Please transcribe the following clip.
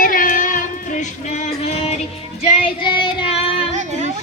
Ram Krishna Hari, Jai Jai Ram Krishna.